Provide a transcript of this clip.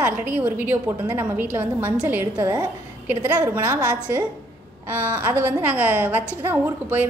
Already ஒரு video போட்டிருந்தேன், நம்ம வீட்டில் வந்து மஞ்சள் எடுத்ததை. கிட்டத்தட்ட அது ரொம்ப நாள் ஆச்சு. அதை வந்து நாங்கள் வச்சுட்டு தான் ஊருக்கு போயிருந்தோம்.